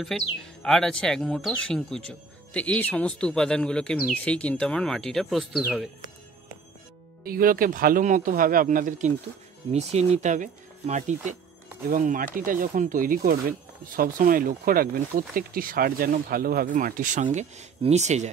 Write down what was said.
Sulphate, আর আছে এক মুঠো শিংকুচো। তো এই সমস্ত উপাদানগুলোকে মিশিয়েই কিন্তু আমার মাটিটা প্রস্তুত হবে। এইগুলোকে ভালো মতোভাবে আপনাদের কিন্তু মিশিয়ে নিতে হবে মাটিতে, এবং মাটিটা যখন তৈরি করবেন সবসময় লক্ষ্য রাখবেন প্রত্যেকটি সার যেন ভালোভাবে মাটির সঙ্গে মিশে যায়।